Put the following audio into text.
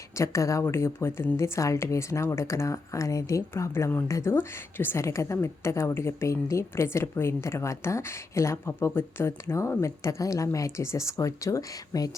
చక్కగా ఉడికిపోతుంది. సాల్ట్ వేసినా ఉడకన అనేది ప్రాబ్లం ఉండదు. చూసారు కదా, మెత్తగా ఉడికిపోయింది. ప్రెషర్ పోయిన తర్వాత ఇలా పప్పు గుత్తితో మెత్తగా ఇలా మ్యాచ్ చేసేసుకోవచ్చు. మ్యాచ్.